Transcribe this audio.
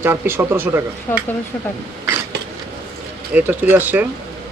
4 piece 1700 টাকা। 1700 টাকা। এটা চুড়ি আসছে।